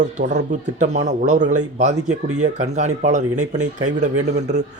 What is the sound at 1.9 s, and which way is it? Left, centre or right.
Speech, right.